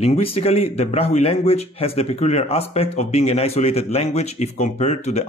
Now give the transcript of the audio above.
Linguistically, the Brahui language has the peculiar aspect of being an isolated language if compared to the